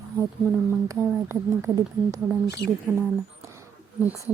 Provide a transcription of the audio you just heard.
आहेत म्हणून मग काय वाटत नाही, कधी पण तोडा आणि कधी पण आणा. मग.